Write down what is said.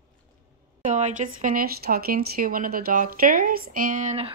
So I just finished talking to one of the doctors, and